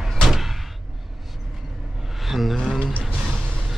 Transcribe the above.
And then